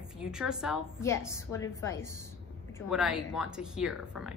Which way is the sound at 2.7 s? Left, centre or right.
Centre.